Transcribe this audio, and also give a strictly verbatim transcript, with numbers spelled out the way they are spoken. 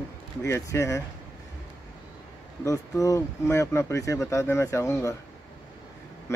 भी अच्छे हैं। दोस्तों, मैं अपना परिचय बता देना चाहूँगा।